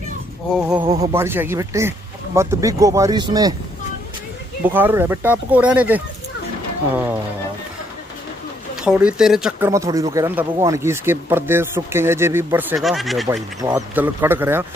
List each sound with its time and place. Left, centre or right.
0.6 s speech: centre
0.8 s speech: centre
1.1 s speech: centre
4.6 s speech: centre
8.8 s speech: centre
13.6 s speech: centre